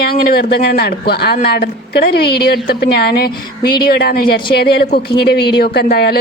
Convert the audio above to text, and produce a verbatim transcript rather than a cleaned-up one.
ഞാൻ അങ്ങനെ വെറുതെ അങ്ങനെ നടക്കുക. ആ നടക്കണ ഒരു വീഡിയോ എടുത്തപ്പോൾ ഞാൻ വീഡിയോ ഇടാന്ന് വിചാരിച്ചു. ഏതായാലും കുക്കിങ്ങിന്റെ വീഡിയോ ഒക്കെ എന്തായാലും.